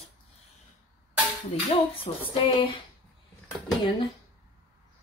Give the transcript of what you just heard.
The yolks will stay in.